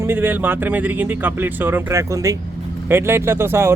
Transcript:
8,000 మాత్రమే తిరిగింది. Complete showroom track ఉంది. హెడ్ లైట్లతో సహా.